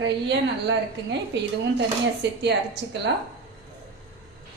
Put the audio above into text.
ட்ரையாக நல்லா இருக்குங்க. இப்போ இதுவும் தனியாக சேர்த்தி அரைச்சிக்கலாம்.